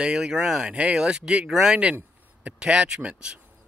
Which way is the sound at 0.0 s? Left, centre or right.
Centre.